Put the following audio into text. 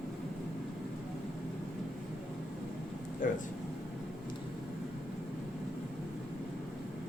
Evet.